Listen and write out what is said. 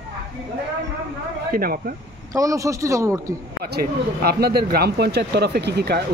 কি নাম আপনার? আমার নাম ষষ্ঠী চক্রবর্তী। আছে আপনাদের গ্রাম পঞ্চায়েত তরফে কি কি?